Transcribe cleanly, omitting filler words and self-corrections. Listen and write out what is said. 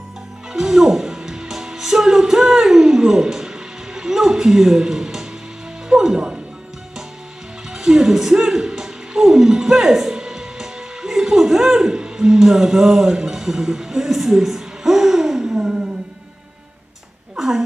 No, ya lo tengo. No quiero volar. Quiero ser un pez y poder nadar como los peces. ¡Ah! Ay.